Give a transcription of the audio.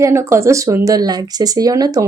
যেন কত সুন্দর লাগছে, সেই জন্য।